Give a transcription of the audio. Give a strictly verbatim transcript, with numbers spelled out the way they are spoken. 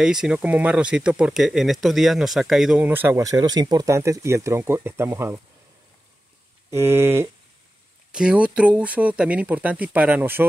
Sino como un marroncito, porque en estos días nos ha caído unos aguaceros importantes y el tronco está mojado. Eh, ¿Qué otro uso también importante y para nosotros?